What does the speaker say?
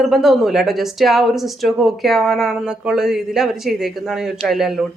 നിർബന്ധമൊന്നുമില്ല കേട്ടോ. ജസ്റ്റ് ആ ഒരു സിസ്റ്റമൊക്കെ ഓക്കെ ആവാനാണെന്നൊക്കെ ഉള്ള രീതിയിൽ അവർ ചെയ്തേക്കുന്നതാണ് ഈ ഒരു ട്രയൽ.